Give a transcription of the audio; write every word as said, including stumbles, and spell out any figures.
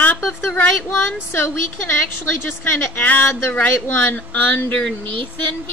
Top of the right one, so we can actually just kind of add the right one underneath in